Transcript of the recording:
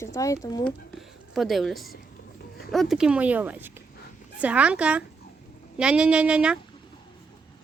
Знаю, тому подивлюся. От такі мої овечки. Циганка. Ня-ня-ня-ня-ня.